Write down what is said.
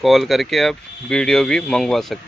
Call करके आप video भी मंगवा सकते।